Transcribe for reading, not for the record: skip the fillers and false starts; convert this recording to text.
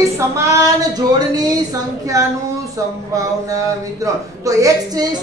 સમાન જોડની સંખ્યાનું સંભાવના વિતરણ. તો x છે.